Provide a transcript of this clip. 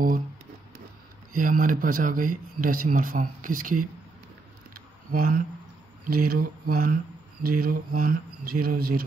ये हमारे पास आ गई डेसिमल फॉर्म किसकी, 1 0 1 0 1 0 0।